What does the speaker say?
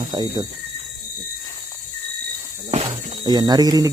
Ka-idol. Ayan, naririnig.